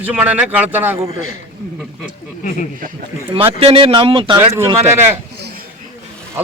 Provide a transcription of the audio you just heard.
ಮನೆನೇ ಕಳ್ತನ ಆಗೋಗ್ಬಿಟ್ಟಿದೆ. ಮತ್ತೆ ನೀರು ನಮ್ಮ ಜಡ್ಜ್ ಮನೆನೇ.